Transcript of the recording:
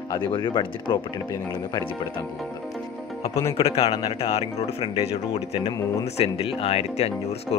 അതേപോലെ ഒരു ബഡ്ജറ്റ് പ്രോപ്പർട്ടിയാണ് ഇപ്പോൾ ഞാൻ നിങ്ങളിന്ന് പരിചയപ്പെടുത്താൻ പോകുന്നത്. അപ്പോൾ നിങ്ങൾക്കിവിടെ കാണാൻ നല്ല ടാറിംഗ് റോഡ് ഫ്രണ്ടേജോട് കൂടി തന്നെ 3 സെൻറ്റിൽ 1500 സ്ക്വയർ